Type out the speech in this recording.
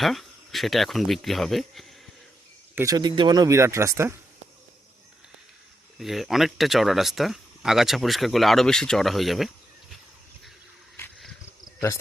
সেটা এখন বিক্রি হবে। পেছন দিক দিয়ে মানেও বিরাট রাস্তা, যে অনেকটা চওড়া রাস্তা, আগাছা পরিষ্কার করলে আরও বেশি চওড়া হয়ে যাবে। রাস্তা।